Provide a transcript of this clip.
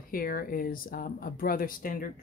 Here is a Brother Standard.